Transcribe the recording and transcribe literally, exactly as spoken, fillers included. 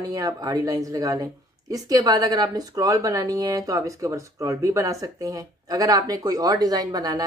है, आप आड़ी लाइंस लगा लें। इसके बाद अगर आपने स्क्रॉल बनानी है तो आप इसके ऊपर स्क्रॉल भी बना सकते हैं। अगर आपने कोई और डिज़ाइन बनाना।